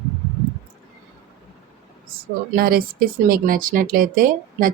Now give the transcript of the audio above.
so నా recipes మీకు నచ్చినట్లయితే నా